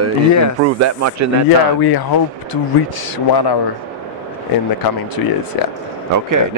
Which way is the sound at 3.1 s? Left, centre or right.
Left.